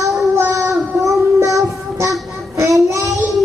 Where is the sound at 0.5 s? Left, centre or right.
Right.